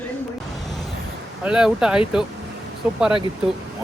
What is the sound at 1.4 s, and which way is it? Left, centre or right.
Speech, centre.